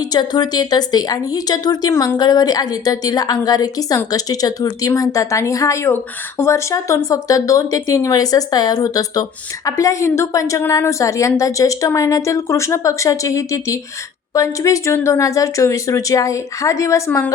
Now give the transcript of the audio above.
चतुर्थी येत असते आणि ही चतुर्थी मंगळवारी आली तर तिला अंगारकी संकष्टी चतुर्थी म्हणतात आणि हा योग वर्षातून फक्त 2 ते 3 वेळेसच तयार होत असतो. आपल्या हिंदू पंचांगानुसार यंदा ज्येष्ठ महिन्यातील कृष्ण पक्षाची ही तिथी 25 जून 2024 रोजी आहे. हा दिवस मंगळ.